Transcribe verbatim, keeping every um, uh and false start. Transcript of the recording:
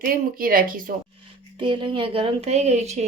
મૂકી રાખીશું. તેલ અહીંયા ગરમ થઈ ગયું છે.